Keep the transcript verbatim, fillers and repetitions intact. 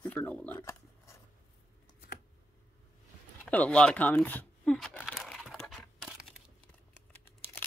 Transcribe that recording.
Super Noble Knight. I have a lot of commons.